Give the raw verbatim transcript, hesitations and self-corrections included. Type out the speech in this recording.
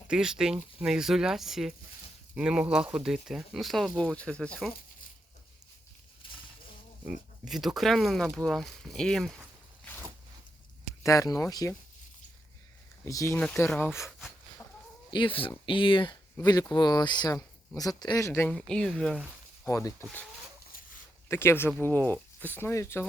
Тиждень на ізоляції не могла ходити. Ну, слава Богу, це за цю. Відокремлена була і тер ноги, їй натирав. І, вз- і вилікувалася за тиждень і вже ходить тут. Таке вже було весною цього.